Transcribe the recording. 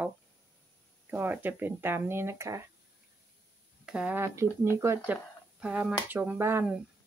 ก็จะเป็นตามนี้นะคะ ค่ะ คลิปนี้ก็จะพามาชมบ้าน